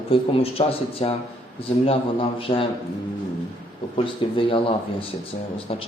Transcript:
По якомусь часі ця земля, вона вже по-польськи виялався, це означає.